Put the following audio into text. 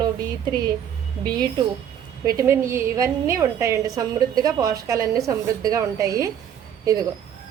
B3, B2, vitamin E ఇవన్నీ ఉంటాయండి. సమృద్ధిగా పోషకాలన్నీ సమృద్ధిగా ఉంటాయి. ఇదిగో.